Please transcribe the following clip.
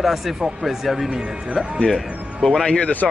I say fuck Prezi, I be mean it, you know? Yeah. But when I hear the song,